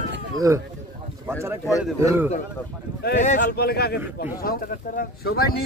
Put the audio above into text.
বাচ্চারা পরে দেবো। সবাই।